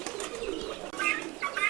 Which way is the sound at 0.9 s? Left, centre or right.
Centre.